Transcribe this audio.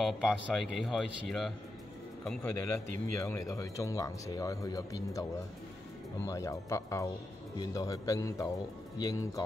8世紀開始啦，咁佢哋咧點樣嚟到去縱橫四海，去咗邊度啦？咁啊，由北歐遠到去冰島、英國。